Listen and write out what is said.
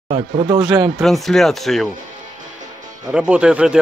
Так, продолжаем трансляцию. Работает.